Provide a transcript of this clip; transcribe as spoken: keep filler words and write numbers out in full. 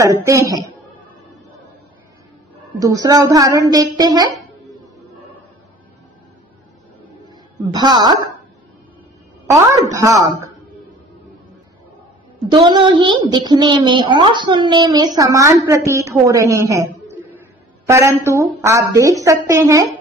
करते हैं। दूसरा उदाहरण देखते हैं, भाग और भाग दोनों ही दिखने में और सुनने में समान प्रतीत हो रहे हैं, परंतु आप देख सकते हैं।